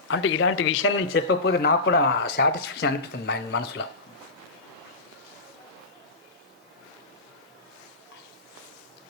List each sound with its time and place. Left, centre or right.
0.1 s speech: left